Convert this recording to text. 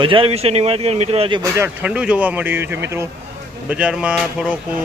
બજાર વિશેની વાત કરીએ મિત્રો, આજે બજાર ઠંડુ જોવા મળી રહ્યું છે મિત્રો. બજારમાં થોડોક.